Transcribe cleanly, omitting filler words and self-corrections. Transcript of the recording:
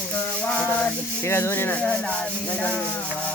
ठीक आहे, दोन आहे ना.